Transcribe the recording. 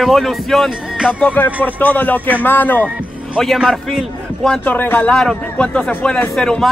Revolución tampoco es por todo lo que mano. Oye, Marfil, ¿cuánto regalaron? ¿Cuánto se fue del ser humano?